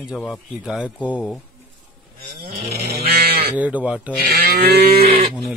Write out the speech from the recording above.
जब आपकी गाय को जो है red water red होने।